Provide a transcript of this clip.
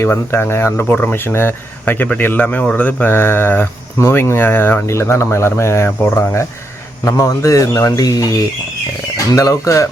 வந்துட்டாங்க. அண்டை போடுற மிஷினு, வைக்கப்பட்டி எல்லாமே ஓடுறது இப்போ மூவிங் வண்டியில் தான் நம்ம எல்லாருமே போடுறாங்க. நம்ம வந்து இந்த வண்டி இந்த அளவுக்கு.